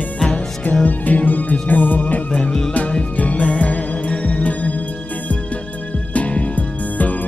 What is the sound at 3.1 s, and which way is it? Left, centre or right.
Music, left.